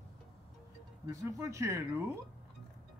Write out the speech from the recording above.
This is for Cheru.